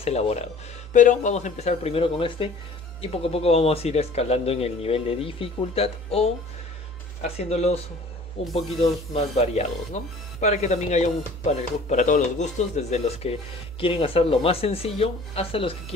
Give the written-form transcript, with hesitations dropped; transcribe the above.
Elaborado. Pero vamos a empezar primero con este y poco a poco vamos a ir escalando en el nivel de dificultad o haciéndolos un poquito más variados, ¿no? Para que también haya para todos los gustos, desde los que quieren hacerlo más sencillo hasta los que